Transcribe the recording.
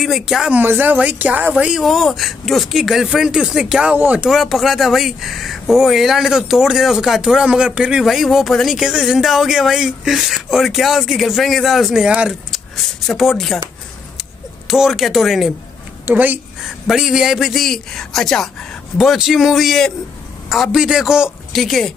में क्या मज़ा भाई, क्या भाई वो जो उसकी गर्लफ्रेंड थी उसने क्या वो हथौड़ा पकड़ा था भाई, वो एला ने तो तोड़ दिया उसका हथौड़ा, मगर फिर भी भाई वो पता नहीं कैसे जिंदा हो गया भाई। और क्या उसकी गर्लफ्रेंड के साथ उसने यार सपोर्ट दिया थोर के तोड़े ने। तो भाई बड़ी VIP थी। अच्छा बहुत अच्छी मूवी है, आप भी देखो, ठीक है।